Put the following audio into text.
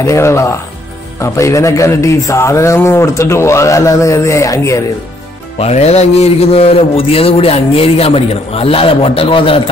കാര്യങ്ങളുള്ളതാ. അപ്പൊ ഇവനെ കണ്ടിട്ട് ഈ സാധനം ഒന്നും കൊടുത്തിട്ട് പോകാല്ലെന്ന് കരുതിയാ ഞാൻ കയറിയത്. പഴയത് അംഗീകരിക്കുന്നതുപോലെ പുതിയത് കൂടി അംഗീകരിക്കാൻ പഠിക്കണം, അല്ലാതെ പൊട്ടക്കോത്തര.